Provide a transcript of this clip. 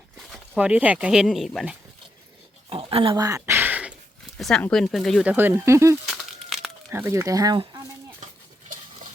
พอดีแท็กก็เห็นอีกบัดนี้ ออกอาละวาด สั่งเพิ่นเพิ่นก็อยู่แต่เพิ่น เฮาก็อยู่แต่เฮา เอาแม่เนี่ย